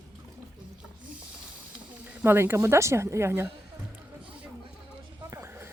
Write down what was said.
Маленькому даш ягня?